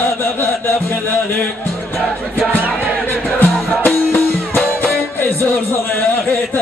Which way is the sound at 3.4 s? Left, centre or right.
Left.